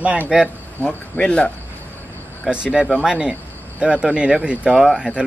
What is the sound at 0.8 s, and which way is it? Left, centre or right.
Speech, centre.